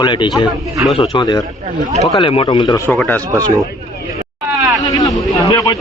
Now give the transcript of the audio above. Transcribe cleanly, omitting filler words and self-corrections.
Quality છે, 276. પકલે મોટો મિત્રો, 100 કટા આસપાસનો.